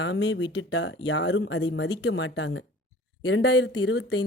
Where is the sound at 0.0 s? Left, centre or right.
Left.